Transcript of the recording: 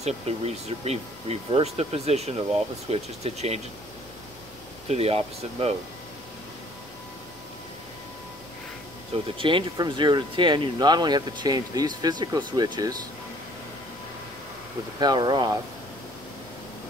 Simply reverse the position of all the switches to change it to the opposite mode. So to change it from 0 to 10, you not only have to change these physical switches with the power off,